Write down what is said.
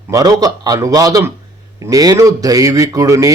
మరొక అనువాదం, నేను దైవికుడిని.